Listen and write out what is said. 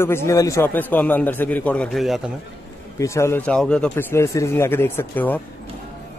तो पिछले वाली शॉप है, इसको हम अंदर से भी रिकॉर्ड करके गया था मैं। पीछे वाले चाहोगे तो पिछले सीरीज में जाके देख सकते हो आप।